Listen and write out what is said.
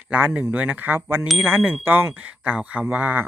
ล้านหนึ่งด้วยนะครับ วันนี้ล้านหนึ่งต้องกล่าวคำว่า